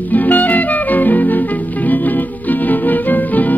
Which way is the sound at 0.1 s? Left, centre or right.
Left.